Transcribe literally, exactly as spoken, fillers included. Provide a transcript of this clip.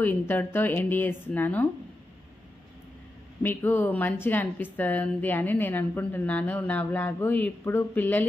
ఇంతటితో ఎండ్ చేస్తున్నాను. మీకు మంచిగా అనిపిస్తుంది అని నేను అనుకుంటున్నాను నా వ్లాగు. ఇప్పుడు పిల్లలు.